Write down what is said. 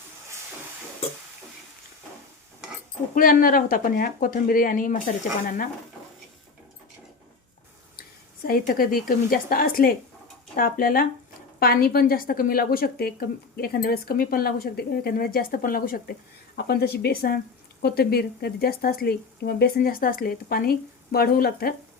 उकळी आणणार आहोत आपण ह्या कोथिंबीर आणि मसाल्याच्या पानांना. साहित्य कधी कमी जास्त असले तर आपल्याला पाणी पण जास्त कमी लागू शकते, एखाद्या वेळेस कमी पण लागू शकते, एखाद्या वेळेस जास्त पण लागू शकते. आपण जशी बेसन कोथिंबीर कधी जास्त असली किंवा बेसन जास्त असले तर पाणी वाढवू लागतं.